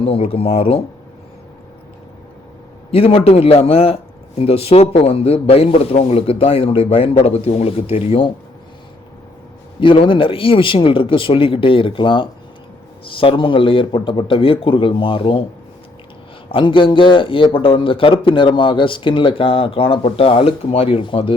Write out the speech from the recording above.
வந்து உங்களுக்கு மாறும். இது மட்டும் இல்லாமல் இந்த சோப்பை வந்து பயன்படுத்துகிறவங்களுக்கு தான் இதனுடைய பயன்பாடை பற்றி உங்களுக்கு தெரியும். இதில் வந்து நிறைய விஷயங்கள் இருக்குது, சொல்லிக்கிட்டே இருக்கலாம். சருமங்களில் ஏற்பட்டப்பட்ட வேர்க்கூறுகள் மாறும். அங்கங்கே ஏற்பட்ட இந்த கருப்பு நிறமாக ஸ்கின்ல காணப்பட்ட அழுக்கு மாதிரி இருக்கும், அது.